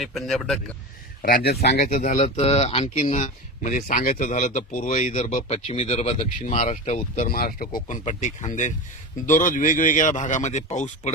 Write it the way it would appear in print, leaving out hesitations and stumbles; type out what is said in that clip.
पंजाब डख. राज्यात सांगायचं झालं तर आणखीन म्हणजे सांगायचं झालं तर पूर्व विदर्भ, पश्चिम विदर्भ, दक्षिण महाराष्ट्र, उत्तर महाराष्ट्र, कोकणपट्टी, खानदेश दररोज वेगवेगळ्या भागामध्ये पाऊस पडत.